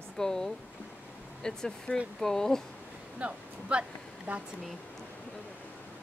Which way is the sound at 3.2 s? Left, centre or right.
Right.